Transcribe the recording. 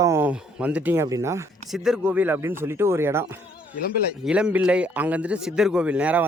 வந்துட்டீங்க அப்படின்னா சித்தர் கோவில் அப்படின்னு சொல்லிட்டு ஒரு இடம், இளம்பிள்ளை. அங்கே வந்துட்டு சித்தர் கோவில் நேராக.